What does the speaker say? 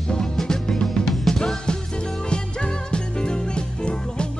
Want me to be. Going to St. Louis and Joplin, Missouri, Oklahoma.